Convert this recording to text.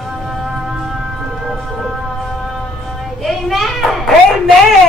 Amen. Amen.